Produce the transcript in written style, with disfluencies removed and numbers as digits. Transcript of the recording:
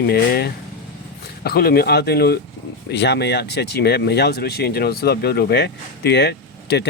မယ်အခုလိုမျိုးအားသွင်းလို့ရမရတစ်ချက်ကြည့်မယ်မရောက်ဆိုလို့ရှိရင်ကျွန်တော်စောစောပြောသလိုပဲသူရဲ့တက်